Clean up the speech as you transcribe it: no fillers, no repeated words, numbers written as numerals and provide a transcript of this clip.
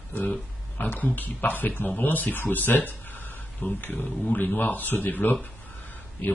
Un coup qui est parfaitement bon, c'est fou E7, donc où les noirs se développent et